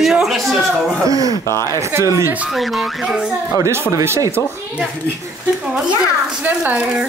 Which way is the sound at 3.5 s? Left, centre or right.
Right.